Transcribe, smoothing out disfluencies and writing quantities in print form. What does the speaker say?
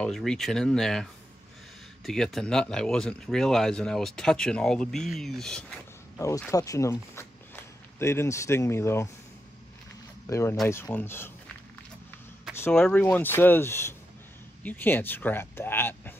I was reaching in there to get the nut, and I wasn't realizing I was touching all the bees. I was touching them. They didn't sting me though. They were nice ones. So everyone says, you can't scrap that.